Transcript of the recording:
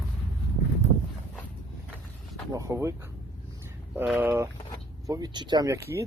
Маховик. По відчуттям, як їде.